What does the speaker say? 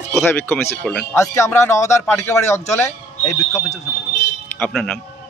কোথায় বিক্ষোভ মিছিল করলেন? আজকে আমরা নওদার পাটিকাবাড়ি অঞ্চলে এই বিক্ষোভ মিছিল সংগঠিত। আপনার নাম?